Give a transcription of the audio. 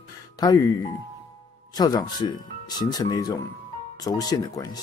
它与校长室形成了一种轴线的关系。